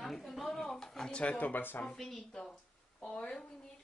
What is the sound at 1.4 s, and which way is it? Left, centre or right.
Speech, left.